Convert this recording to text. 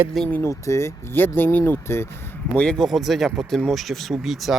Jednej minuty mojego chodzenia po tym moście w Słubicach.